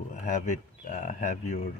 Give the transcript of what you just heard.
Have your.